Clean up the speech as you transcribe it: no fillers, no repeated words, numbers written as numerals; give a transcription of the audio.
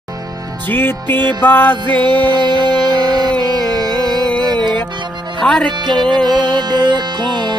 जीती बाजी हर के देखूं।